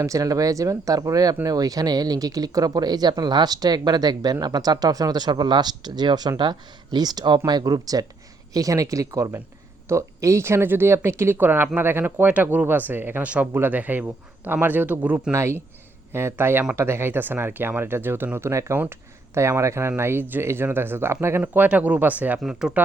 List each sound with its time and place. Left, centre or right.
0.0 s speech: right
15.3 s speech: right
22.4 s speech: centre